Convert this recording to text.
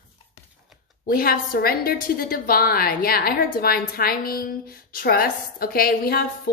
We have surrender to the divine. Yeah, I heard divine timing, trust. Okay, we have